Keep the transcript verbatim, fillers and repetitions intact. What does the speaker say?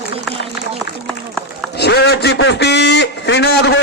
शेवटची कुस्ती श्रीनाथ.